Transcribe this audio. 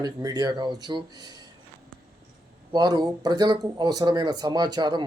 Media కావచ్చు, వారు ప్రజలకు అవసరమైన సమాచారం.